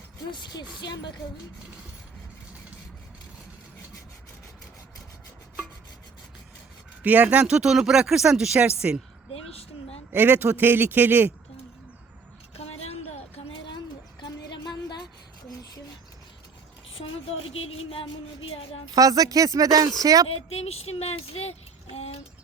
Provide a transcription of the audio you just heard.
Nasıl keseceğim bakalım. Bir yerden tut onu, bırakırsan düşersin. Demiştim ben. Evet, o tehlikeli. Tamam. Kameraman da konuşuyor. Sona doğru geleyim ben bunu bir yerden. Fazla kesmeden şey yap. Evet, demiştim ben size.